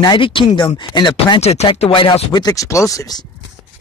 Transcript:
United Kingdom in a plan to attack the White House with explosives.